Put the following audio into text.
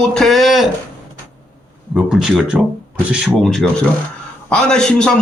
못해. 몇 분 찍었죠? 벌써 15분 찍었어요. 아, 나 심사.